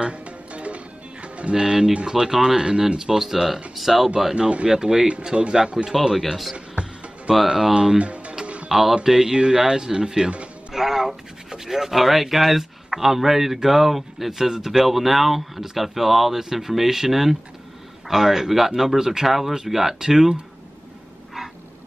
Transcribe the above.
And then you can click on it, and then it's supposed to sell, but no, we have to wait until exactly 12, I guess. But I'll update you guys in a few. Now. Alright guys, I'm ready to go. It says it's available now. I just gotta fill all this information in. Alright, we got numbers of travelers. We got 2.